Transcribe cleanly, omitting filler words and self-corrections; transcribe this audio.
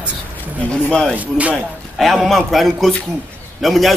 Oluman, Oluman, ɛyɛ a moma nkora no nkɔ sukuu na munya.